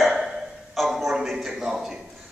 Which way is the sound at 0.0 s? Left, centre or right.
Centre.